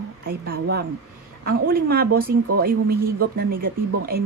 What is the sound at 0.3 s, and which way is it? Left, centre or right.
Speech, right.